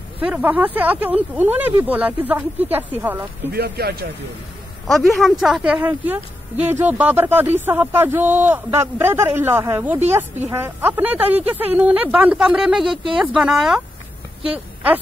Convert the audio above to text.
फिर वहां से आके उन्होंने भी बोला कि जाहिद की कैसी हालत थी। अभी आप क्या चाहते हो? अभी हम चाहते हैं कि ये जो बाबर कादरी साहब का जो ब्रदर इन लॉ है, वो डीएसपी है, अपने तरीके से इन्होंने बंद कमरे में ये केस बनाया कि।